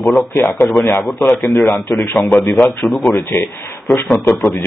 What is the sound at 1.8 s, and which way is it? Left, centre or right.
Speech, left.